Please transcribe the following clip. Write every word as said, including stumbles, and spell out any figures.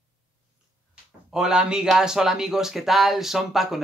Hola amigas, hola amigos, que tal? Son Paco.